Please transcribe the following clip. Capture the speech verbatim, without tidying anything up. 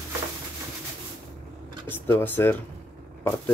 Este va a ser parte.